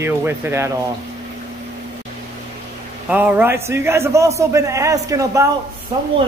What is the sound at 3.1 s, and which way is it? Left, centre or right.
A man's voice, centre.